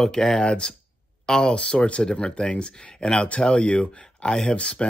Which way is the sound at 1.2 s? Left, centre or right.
Left.